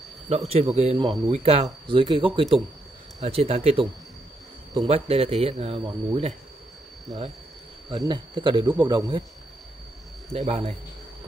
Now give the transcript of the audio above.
Đậu trên một cái mỏm núi cao dưới cái gốc cây tùng, trên tán cây tùng. Tùng bách đây là thể hiện mỏm núi này. Đấy, ấn này, tất cả đều đúc bằng đồng hết. Đại bàng này.